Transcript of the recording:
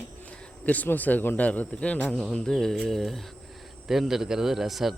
கிறிஸ்மஸை கொண்டாடுறதுக்கு நாங்கள் வந்து தேர்ந்தெடுக்கிறது ரெசார்ட்.